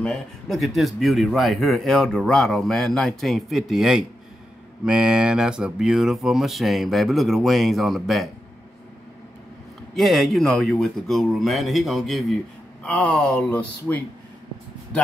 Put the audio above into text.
Man. Look at this beauty right here, Eldorado, man, 1958. Man, that's a beautiful machine, baby. Look at the wings on the back. Yeah, you know you with the guru, man, and he gonna give you all the sweet